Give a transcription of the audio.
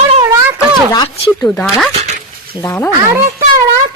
আচ্ছা রাখছি তো, দাঁড়া দাঁড়া দাঁড়া।